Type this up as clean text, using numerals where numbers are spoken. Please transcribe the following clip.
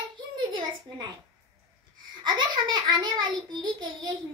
हिंदी दिवस मनाएं। अगर हमें आने वाली पीढ़ी के लिए।